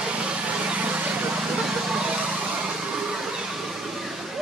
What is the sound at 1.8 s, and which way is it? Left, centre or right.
Vehicle, centre.